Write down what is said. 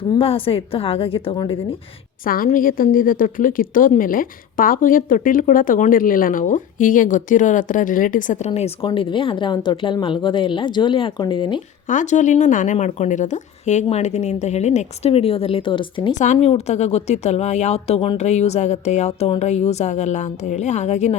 ತುಂಬ ಆಸೆ ಇತ್ತು, ಹಾಗಾಗಿ ತೊಗೊಂಡಿದ್ದೀನಿ. ಸಾನ್ವಿಗೆ ತಂದಿದ್ದ ತೊಟ್ಲು ಕಿತ್ತೋದ್ಮೇಲೆ ಪಾಪುಗೆ ತೊಟ್ಟಿಲು ಕೂಡ ತೊಗೊಂಡಿರಲಿಲ್ಲ ನಾವು. ಹೀಗೆ ಗೊತ್ತಿರೋರ ಹತ್ರ, ರಿಲೇಟಿವ್ಸ್ ಹತ್ರನೇ ಇಸ್ಕೊಂಡಿದ್ವಿ. ಆದರೆ ಅವ್ನ ತೊಟ್ಲಲ್ಲಿ ಮಲಗೋದೇ ಇಲ್ಲ. ಜೋಲಿ ಹಾಕ್ಕೊಂಡಿದ್ದೀನಿ. ಆ ಜೋಲಿನೂ ನಾನೇ ಮಾಡ್ಕೊಂಡಿರೋದು. ಹೇಗೆ ಮಾಡಿದ್ದೀನಿ ಅಂತ ಹೇಳಿ ನೆಕ್ಸ್ಟ್ ವಿಡಿಯೋದಲ್ಲಿ ತೋರಿಸ್ತೀನಿ. ಸಾನ್ವಿ ಹುಟ್ಟಿದಾಗ ಗೊತ್ತಿತ್ತಲ್ವಾ, ಯಾವ್ದು ತೊಗೊಂಡ್ರೆ ಯೂಸ್ ಆಗುತ್ತೆ, ಯಾವ್ದು ತೊಗೊಂಡ್ರೆ ಯೂಸ್ ಆಗಲ್ಲ ಅಂತ ಹೇಳಿ. ಹಾಗಾಗಿ.